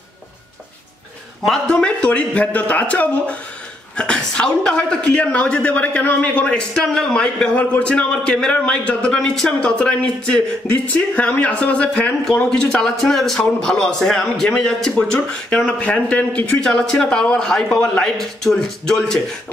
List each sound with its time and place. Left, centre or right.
1.4 s a man's voice: centre